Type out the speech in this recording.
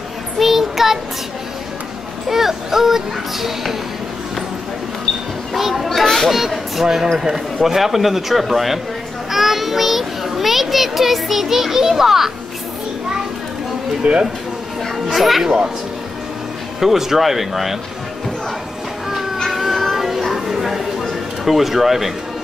We got to we got it. Ryan, over here. What happened on the trip, Ryan? We made it to see the Ewoks. We did? You saw Ewoks. Who was driving, Ryan? Who was driving?